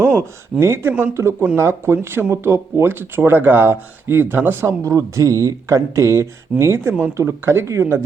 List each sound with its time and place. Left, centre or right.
0.6 s speech: right
4.8 s speech: right